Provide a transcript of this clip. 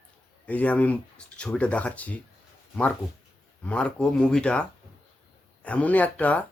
এই যে আমি ছবিটা দেখাচ্ছি, মার্কো। মার্কো মুভিটা এমনই একটা।